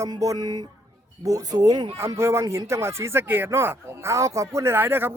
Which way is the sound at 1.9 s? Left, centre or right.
Right.